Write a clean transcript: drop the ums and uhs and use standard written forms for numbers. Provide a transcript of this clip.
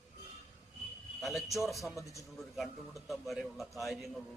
തലച്ചോർ സംബന്ധിച്ചിട്ടുള്ളൊരു കണ്ടുപിടുത്തം വരെയുള്ള കാര്യങ്ങൾ.